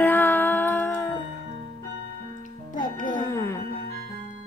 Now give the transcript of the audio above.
啦。